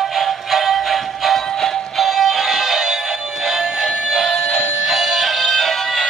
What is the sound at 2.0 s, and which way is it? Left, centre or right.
Music, centre.